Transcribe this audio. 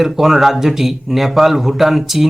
কোন রাজ্যটি নেপাল, ভুটান, চীন